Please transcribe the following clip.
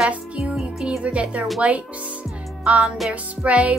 Rescue. You can either get their wipes, their spray.